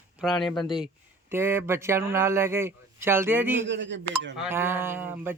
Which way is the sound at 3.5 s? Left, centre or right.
Right.